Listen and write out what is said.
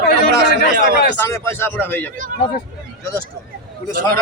আমরা সমস্ত ধানের পয়সা আমরা হয়ে যাবে যথেষ্ট। কোনো সরকার।